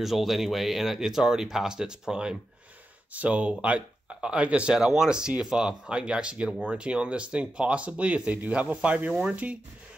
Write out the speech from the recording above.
Years old anyway, and it's already past its prime. So like I said, I want to see if I can actually get a warranty on this thing, possibly, if they do have a 5-year warranty.